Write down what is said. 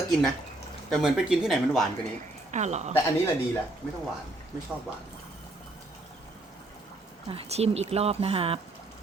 กินนะ แต่เหมือนไปกินที่ไหนมันหวานกว่านี้ อ้าวเหรอ แต่อันนี้แหละดีแหละไม่ต้องหวาน ไม่ชอบหวาน อ่ะชิมอีกรอบนะคะ